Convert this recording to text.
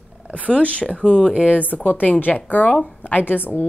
Foosh, who is the quilting jet girl. I just